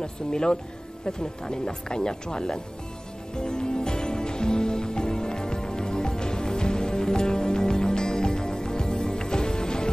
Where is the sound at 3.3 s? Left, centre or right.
Centre.